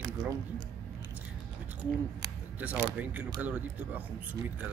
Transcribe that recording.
جرام دي بتكون 49 كيلو كالوري، دي بتبقى 500 كالوري.